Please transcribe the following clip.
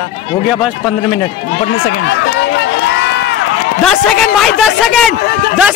हो गया बस 15 minute, 15 second, 10 second भाई, 10 सेकंड, 10।